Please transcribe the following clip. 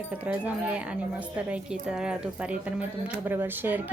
एकत्र जमले आणि मस्तपैकी तर दुपारी तर मी तुमच्याबरोबर शेअर.